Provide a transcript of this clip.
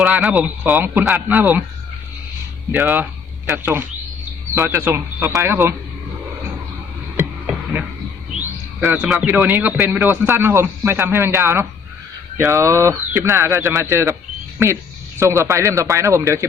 ราณนะครับผมของคุณอัดนะครับผม เดี๋ยวจัดส่ง เราจะส่งต่อไปครับผม เนี่ย สำหรับวิดีโอนี้ก็เป็นวิดีโอสั้นๆนะครับผมไม่ทำให้มันยาวเนาะ เดี๋ยวคลิปหน้าก็จะมาเจอกับมีดทรงต่อไปเล่มต่อไปนะผมเดี๋ยวคลิป